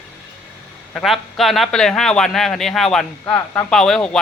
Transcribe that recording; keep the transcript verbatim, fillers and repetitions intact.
นะครับ ก็นับไปเลย ห้า วันนะคันนี้ ห้า วันก็ตั้งเป้าไว้ หก วัน